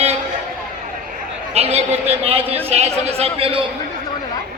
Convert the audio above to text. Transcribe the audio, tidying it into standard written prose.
కల్వకుర్తి మాజీ శాసనసభ్యులు.